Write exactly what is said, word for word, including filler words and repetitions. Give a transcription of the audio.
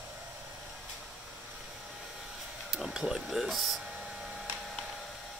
Unplug this.